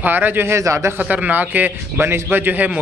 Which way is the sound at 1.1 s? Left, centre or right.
Right.